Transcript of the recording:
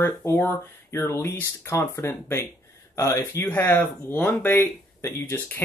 Or your least confident bait. If you have one bait that you just